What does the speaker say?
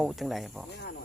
จังใดพ่อ